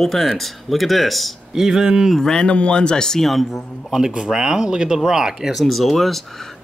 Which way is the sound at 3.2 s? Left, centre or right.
Centre.